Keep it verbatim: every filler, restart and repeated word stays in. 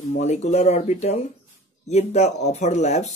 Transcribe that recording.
Molecular orbital if the overlaps.